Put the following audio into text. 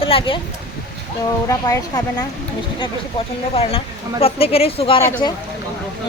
লাগে, তো ওরা পায়েস খাবে না, মিষ্টিটা বেশি পছন্দ করে না। প্রত্যেকেরই সুগার আছে।